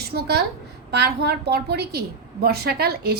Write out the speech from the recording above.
গ্রীষ্মকাল পার হওয়ার পরপরই কি বর্ষাকাল।